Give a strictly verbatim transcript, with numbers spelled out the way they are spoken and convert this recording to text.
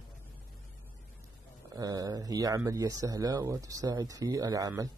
هي عملية سهلة وتساعد في العمل.